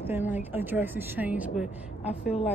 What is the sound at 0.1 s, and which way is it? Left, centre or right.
Speech, centre.